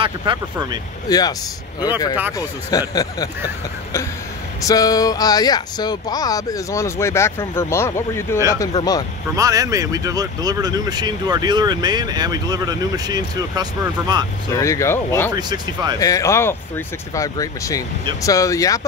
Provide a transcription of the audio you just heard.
Dr. Pepper for me. Yes. We went for tacos instead. So, yeah, so Bob is on his way back from Vermont. What were you doing up in Vermont? Vermont and Maine. We delivered a new machine to our dealer in Maine, and we delivered a new machine to a customer in Vermont. So there you go. Wow. Both 365. And, oh, 365, great machine. Yep. So the Yappa